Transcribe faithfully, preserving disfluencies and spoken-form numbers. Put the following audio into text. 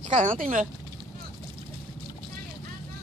ឆ្កែហ្នឹងតិចមើល។